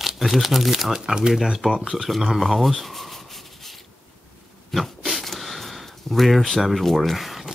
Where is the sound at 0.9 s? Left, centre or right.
Right.